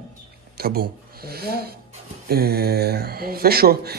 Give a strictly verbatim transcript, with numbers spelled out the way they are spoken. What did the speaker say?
Tá bom. Entendeu? É... Fechou.